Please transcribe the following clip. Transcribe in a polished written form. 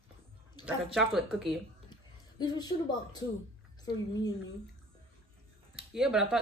Like a chocolate cookie. We should have bought two for me and you. Yeah, but I thought.